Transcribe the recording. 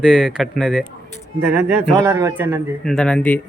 கட்டினது. இந்த நந்தி தான் சோழர்கள் வச்ச நந்தி. இந்த நந்தி.